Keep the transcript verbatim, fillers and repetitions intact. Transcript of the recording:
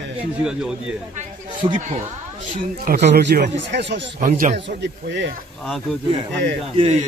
신시가지 어디에? 서귀포. 신 아까 거기요. 광장. 서귀포에. 아, 그, 저기 광장. 예, 예.